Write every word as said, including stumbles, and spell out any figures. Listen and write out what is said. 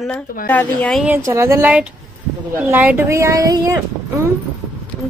दादी आई है, चला दे लाइट, लाइट भी आ गई है।